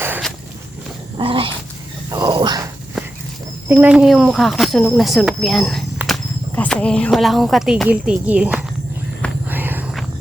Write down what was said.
Aray. Oh. Tingnan niyo yung mukha ko, sunog na sunog yan. Kasi wala akong katigil-tigil.